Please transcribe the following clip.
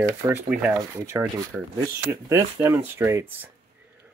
First we have a charging curve. This demonstrates